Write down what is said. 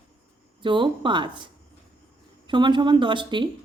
যোগ 5 সমান সমান 10টি।